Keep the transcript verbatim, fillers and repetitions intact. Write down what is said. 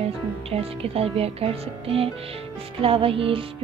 Dress के साथ where कर सकते हैं। इसके अलावा हील्स।